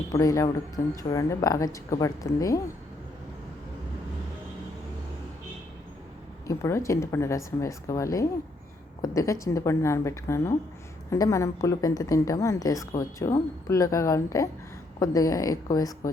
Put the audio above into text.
ఇప్పుడు ఇలా ఉడుకుతుంది చూడండి, బాగా చిక్కబడుతుంది. ఇప్పుడు చింతపండు రసం వేసుకోవాలి. కొద్దిగా చింతపండు నానబెట్టుకున్నాను. అంటే మనం పులుపు ఎంత తింటామో అంత వేసుకోవచ్చు. పుల్లగా కావాలంటే కొద్దిగా ఎక్కువ వేసుకోవచ్చు.